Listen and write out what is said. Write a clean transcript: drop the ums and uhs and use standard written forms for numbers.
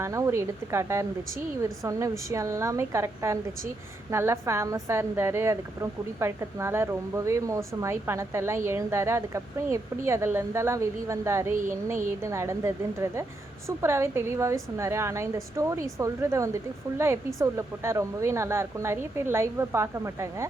ஒரு எடுத்துக்காட்டாக இருந்துச்சு. இவர் சொன்ன விஷயம் எல்லாமே கரெக்டாக இருந்துச்சு. நல்லா ஃபேமஸாக இருந்தார். அதுக்கப்புறம் குடிப்பழக்கத்தினால ரொம்பவே மோசமாகி பணத்தெல்லாம் இழந்தார். அதுக்கப்புறம் எப்படி அதிலேருந்தெல்லாம் வெளியே வந்தார், என்ன ஏது நடந்ததுன்றதை சூப்பராகவே தெளிவாகவே சொன்னார். ஆனால் இந்த ஸ்டோரி சொல்கிறத வந்துட்டு ஃபுல்லாக எபிசோடில் போட்டால் ரொம்பவே நல்லாயிருக்கும். நிறைய பேர் லைவை பார்க்க மாட்டாங்க.